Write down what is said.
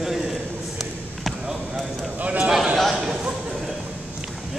Oh, now he's out. Oh, no, he's out.